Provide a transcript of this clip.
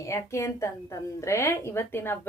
ಯಾಕೆ ಅಂತಂತಂದ್ರೆ ಇವತ್ತಿನ.